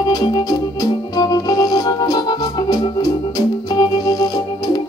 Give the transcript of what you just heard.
(no speech)